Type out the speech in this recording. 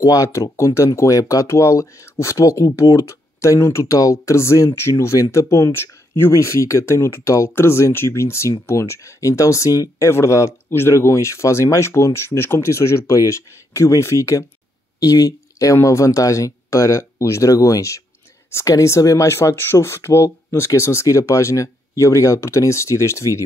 4, contando com a época atual, o Futebol Clube Porto tem num total 390 pontos e o Benfica tem no total 325 pontos. Então sim, é verdade, os Dragões fazem mais pontos nas competições europeias que o Benfica e é uma vantagem para os Dragões. Se querem saber mais factos sobre futebol, não se esqueçam de seguir a página e obrigado por terem assistido este vídeo.